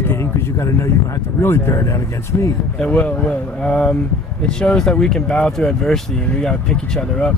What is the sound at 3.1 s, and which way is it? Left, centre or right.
Speech, centre.